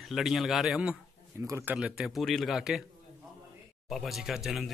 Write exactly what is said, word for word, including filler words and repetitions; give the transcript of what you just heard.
लड़ियाँ लगा रहे हम, इनको कर लेते हैं पूरी लगा के। पापा जी का जन्मदिन।